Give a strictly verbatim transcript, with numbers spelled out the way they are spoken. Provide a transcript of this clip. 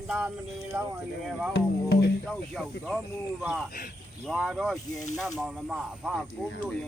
တာမဏီလောင်းအရွယ်ကောင်းကိုတောက်လျှောက်တော်မူပါ။ရွာတော်ရှင်နတ်မောင်နှမအဖကိုမျိုးရင်။